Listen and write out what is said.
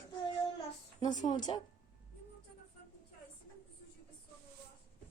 Böyle olmaz. Nasıl olacak?